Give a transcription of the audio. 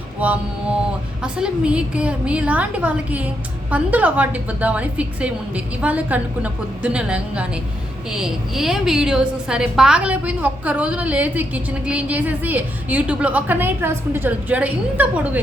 వామ్మో, అసలు మీలాంటి వాళ్ళకి పందులు అవార్డు ఇవ్వద్దామని ఫిక్స్ అయి ఉండే. ఇవాళ కనుక్కున్న పొద్దున్నే లేంగానే ఏం వీడియోస్ సరే బాగలేకపోయింది. ఒక్క రోజున లేచి కిచెన్ క్లీన్ చేసేసి యూట్యూబ్లో ఒక్క నైట్ రాసుకుంటే చాలు, జడ ఇంత పొడుగు.